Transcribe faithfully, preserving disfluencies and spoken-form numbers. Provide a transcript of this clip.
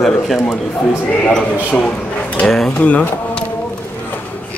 Had a camera on their faces and not on their shoulder. Yeah, you know.